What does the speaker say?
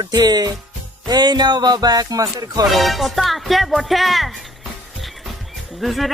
বটে। এই নাও বাবা, এক মাসের খরচ। কত আছে বটে? 200।